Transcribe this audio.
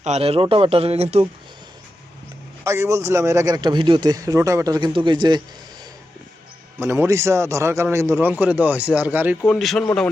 আর rotavator কিন্তু আগে বলছিলাম এর আগের একটা ভিডিওতে, রোটাভেটার কিন্তু এই যে মানে মরিচা ধরার কারণে কিন্তু রং করে দেওয়া হয়েছে। আর গাড়ির কন্ডিশন মোটামুটি।